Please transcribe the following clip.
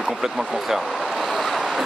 Complètement le contraire.